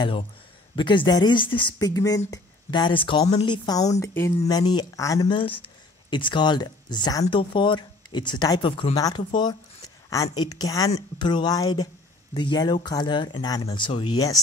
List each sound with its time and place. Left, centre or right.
0.7 s speech: centre